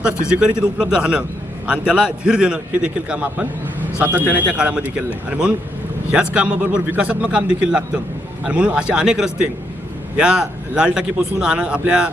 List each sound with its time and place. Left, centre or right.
0.3 s a man's voice: centre